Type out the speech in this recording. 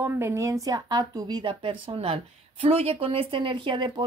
Conveniencia a tu vida personal. Fluye con esta energía de poder.